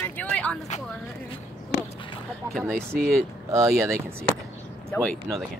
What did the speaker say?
Do it on the floor. Can they see it? Yeah, they can see it. Nope. Wait, no, they can't.